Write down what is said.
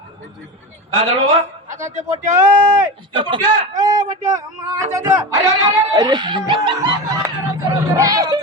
काय झालं बाबा? आता ते बोटे. ते कुठे? ए, बोटे, माझ्या. अरे अरे अरे अरे.